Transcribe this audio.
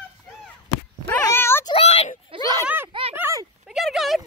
Yeah, let's run! Run! Run! We gotta go!